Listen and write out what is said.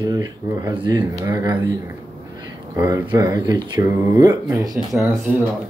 Kolbaa ka jooga.